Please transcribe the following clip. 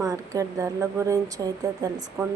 Market ధరల గురించి అయితే తెలుసుకుందాం.